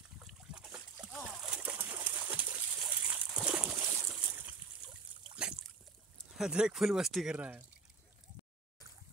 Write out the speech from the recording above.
देख फुल मस्ती कर रहा है।